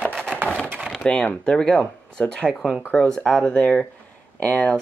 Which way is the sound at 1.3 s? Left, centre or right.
Centre.